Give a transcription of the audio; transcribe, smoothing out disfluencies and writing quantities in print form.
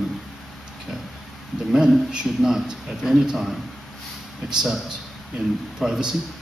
Okay. The men should not at any time, except in privacy.